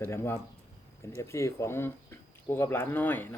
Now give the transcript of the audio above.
สดงว่าเป็น FC ของปู่กับหลานน้อยนะ